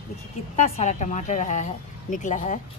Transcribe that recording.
देखिए कितना सारा टमाटर आया है, निकला है।